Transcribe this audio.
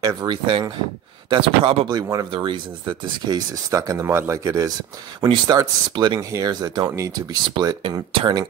Everything. That's probably one of the reasons that this case is stuck in the mud like it is. When you start splitting hairs that don't need to be split and turning